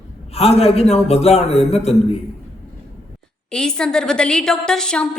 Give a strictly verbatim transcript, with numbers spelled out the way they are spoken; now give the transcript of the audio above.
ಹಾಗಾಗಿ ನಾವು ಬದಲಾವಣೆಯನ್ನು ತಂದ್ವಿ. ಈ ಸಂದರ್ಭದಲ್ಲಿ ಡಾಕ್ಟರ್ ಶ್ಯಾಮ್.